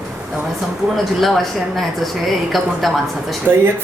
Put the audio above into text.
त्यामुळे संपूर्ण जिल्हावासियांना ह्याचं श्रेय, एका कोणत्या माणसाचं श्रेय. ताई, एक.